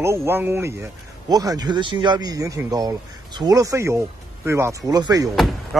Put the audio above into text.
了5万公里，我感觉这性价比已经挺高了，除了费油，对吧？除了费油，然